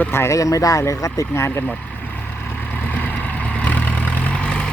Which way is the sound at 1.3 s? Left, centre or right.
Left.